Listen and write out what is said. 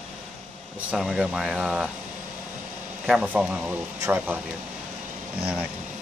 This time I got my camera phone on a little tripod here, and I can